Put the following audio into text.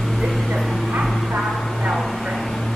This is a Manhattan-bound L train.